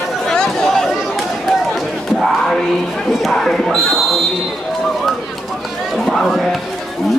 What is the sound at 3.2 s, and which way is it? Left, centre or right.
Basketball bounce, centre.